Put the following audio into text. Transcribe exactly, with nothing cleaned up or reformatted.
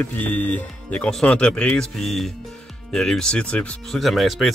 Puis il a construit une entreprise, puis il a réussi, tu sais. C'est pour ça que ça m'inspire.